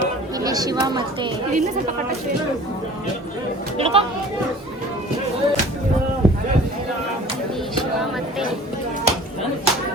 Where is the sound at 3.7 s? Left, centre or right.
Centre.